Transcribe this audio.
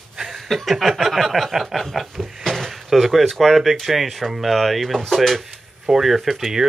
So it's quite a big change from even, say, 40 or 50 years.